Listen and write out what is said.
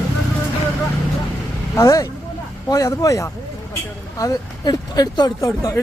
അതെ പോയി, അത് പോയാ, അത് എടുത്തോ എടുത്തോ എടുത്തോ.